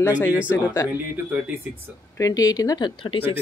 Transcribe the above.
ಎಲ್ಲ ಸೈಜಸ್ ಸಿಗುತ್ತೆ. 28 to 36. 28 ಇಂದ 36.